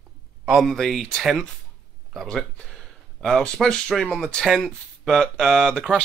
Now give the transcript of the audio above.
On the 10th. That was it. I was supposed to stream on the 10th, but the crash